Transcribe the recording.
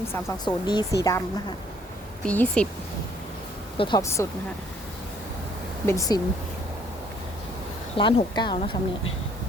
320d สีดำนะคะ ปี 20 ตัวท็อปสุดนะคะ เบนซิน1.69 ล้านนะคะเนี่ย